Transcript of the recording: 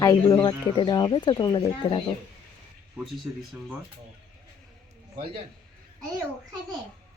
আইবুড়ো ভাত খেতে দেওয়া হবে। তো তোমরা দেখতে থাকো। 25শে ডিসেম্বর। আরে ওখানে।